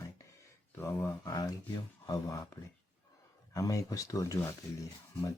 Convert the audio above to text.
તો હવે આ આવી ગયો. હવે આપણે આમાં એક વસ્તુ હજુ આપેલી.